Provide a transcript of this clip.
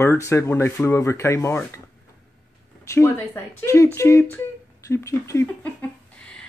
Bird said when they flew over Kmart? Cheep. What they say? Cheep, cheep, cheep, cheep, cheep, cheep.